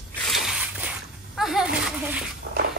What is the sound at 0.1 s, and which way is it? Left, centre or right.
Splash, centre.